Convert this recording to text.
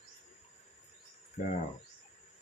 9